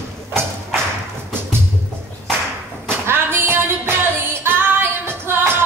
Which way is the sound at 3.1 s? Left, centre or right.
Right.